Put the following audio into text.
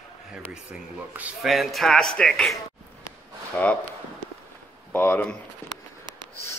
Everything looks fantastic. Top, bottom,